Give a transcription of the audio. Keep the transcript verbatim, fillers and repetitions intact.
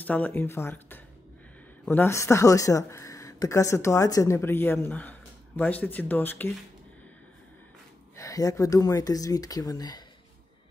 Стала інфаркт. У нас сталася така ситуація неприємна. Бачите ці дошки? Як ви думаєте, звідки вони?